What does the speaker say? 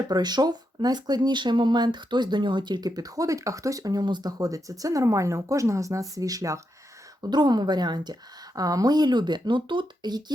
Пройшов найскладніший момент, хтось до нього тільки підходить, а хтось у ньому знаходиться. Це нормально, у кожного з нас свій шлях. У другому варіанті, мої любі, ну тут які